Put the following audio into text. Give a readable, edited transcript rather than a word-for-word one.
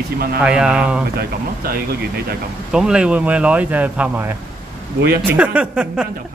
千蚊啦。係啊。咪就係咁咯，就係個原理就係咁。咁你會唔會攞呢隻拍賣啊？會啊，陣間陣間就。